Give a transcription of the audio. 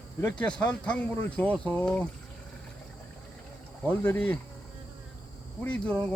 이렇게 설탕물을 주어서 벌들이 꿀이 들어오는.